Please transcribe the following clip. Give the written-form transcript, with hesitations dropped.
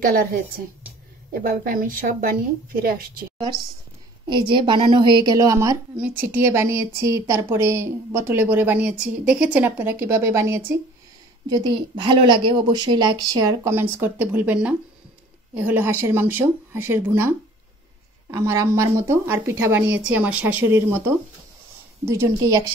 Colour হয়েছে। এভাবে আমি সব বানিয়ে ফিরে আসছি। এই যে বানানো হয়ে গেল আমার। আমি ছিটিয়ে বানিয়েছি, তারপরে বোতলে ভরে বানিয়েছি। দেখেছেন আপনারা কিভাবে বানিয়েছি। যদি ভালো লাগে অবশ্যই like, share, comments করতে ভুলবেন না। এ হলো হাঁসের মাংস, হাঁসের ভুনা আমার আম্মার মতো, আর পিঠা বানিয়েছি আমার শাশুড়ির মতো। দুজনকেই একসাথে।